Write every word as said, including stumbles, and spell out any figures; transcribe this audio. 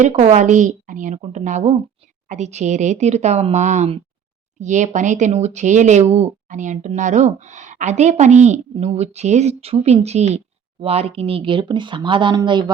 చేరుకోవాలి అని అనుకుంటున్నావో అది చేరే తీరుతావమ్మా. ఏ పనైతే నువ్వు చేయలేవు అని అంటున్నారో అదే పని నువ్వు చేసి చూపించి వారికి నీ గెలుపుని సమాధానంగా ఇవ్వాలి.